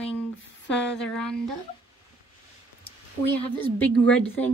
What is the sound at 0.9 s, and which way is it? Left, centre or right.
Speech, centre.